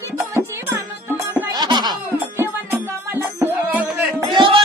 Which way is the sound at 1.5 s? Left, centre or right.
Right.